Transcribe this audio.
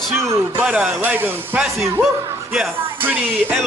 You, but I like 'em classy. Woo! Yeah, pretty.